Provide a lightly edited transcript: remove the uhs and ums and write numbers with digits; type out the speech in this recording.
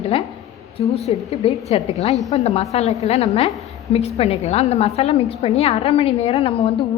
இதில் ஜூஸ் எடுத்து இப்படியே சேர்த்துக்கலாம். இப்போ இந்த மசாலாக்களை நம்ம மிக்ஸ் பண்ணிக்கலாம். அந்த மசாலா மிக்ஸ் பண்ணி அரை மணி நேரம் நம்ம வந்து.